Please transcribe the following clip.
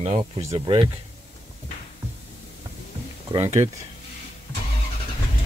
Now push the brake, crank it.